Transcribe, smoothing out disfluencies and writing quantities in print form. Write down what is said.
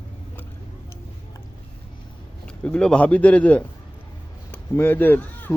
এগুলো ভাবিদের, যে মেয়েদের।